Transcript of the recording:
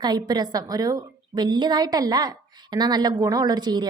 കയ്പ്പ് രസം, ഒരു വലിയതായിട്ടല്ല എന്നാൽ നല്ല ഗുണമുള്ളൊരു ചീര.